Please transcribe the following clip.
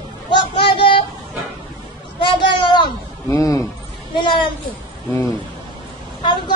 But my girl, my girl nuh ramp. Mi nuh ramp too. I